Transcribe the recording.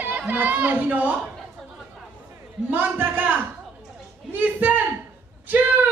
夏の日の真ん中2010。